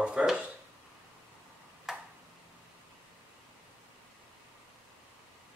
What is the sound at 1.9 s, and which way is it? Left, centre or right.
Tick-tock, centre.